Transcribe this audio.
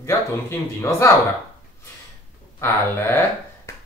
Gatunkiem dinozaura. Ale